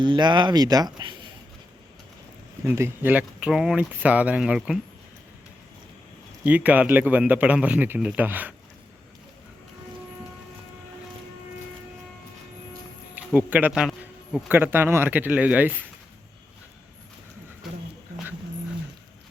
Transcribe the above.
എല്ലാവിധ ഇലക്ട്രോണിക് സാധനങ്ങൾക്കും ഈ കാർഡിലേക്ക് ബന്ധപ്പെടാൻ പറഞ്ഞിട്ടുണ്ട് കേട്ടോ. ഉക്കടത്താണ് മാർക്കറ്റിലെ ഗൈസ്.